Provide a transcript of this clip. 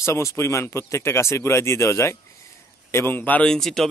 চামচ পরিমাণ প্রত্যেকটা গাছের গোড়ায় দিয়ে দেওয়া যায় এবং 12 ইঞ্চি টবে।